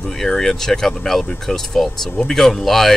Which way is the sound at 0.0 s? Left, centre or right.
Centre.